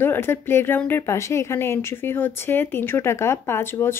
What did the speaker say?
অর্থাৎ প্লেগ্রাউন্ডের পাশে। এখানে এন্ট্রি ফি হচ্ছে 300 টাকা, 5 বছর।